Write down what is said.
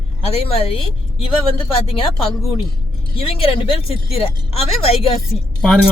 அதே மாதிரி இவ வந்து பாத்தீங்கன்னா பங்குனி, இவங்க ரெண்டு பேரும் சித்திரை, அவன் வைகாசி. பாருங்க.